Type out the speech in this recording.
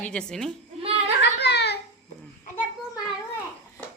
જશે નહીં? આ ડબ્બો મારો હે.